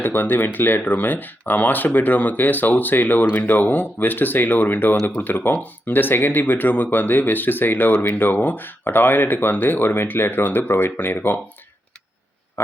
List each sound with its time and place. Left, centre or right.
0.0 s speech: left
12.6 s speech: left